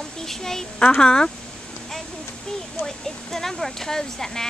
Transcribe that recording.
Shape. Uh-huh. And his feet, well, it's the number of toes that matter.